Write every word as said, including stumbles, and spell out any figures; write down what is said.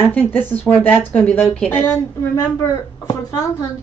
I think this is where that's gonna be located. And then remember, for Valentine's.